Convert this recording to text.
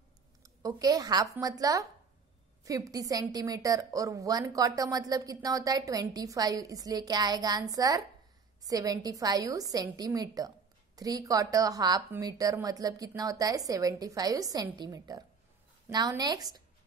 Okay, half मतलब 50 centimetre और one quarter मतलब कितना होता है? 25। इसलिए क्या आएगा answer? 75 centimetre. Three quarter half metre मतलब कितना होता है? 75 centimetre. Now next.